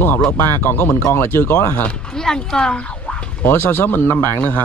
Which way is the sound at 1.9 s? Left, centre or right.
Centre.